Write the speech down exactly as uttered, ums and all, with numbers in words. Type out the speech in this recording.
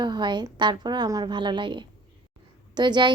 হয়, তারপরেও আমার ভালো লাগে। তো যাই।